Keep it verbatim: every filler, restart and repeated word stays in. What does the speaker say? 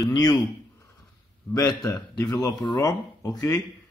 New beta developer ROM, okay?